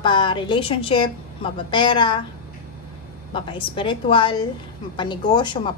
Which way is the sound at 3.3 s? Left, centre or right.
Centre.